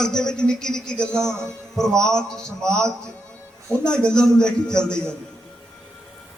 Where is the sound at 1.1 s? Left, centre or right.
Right.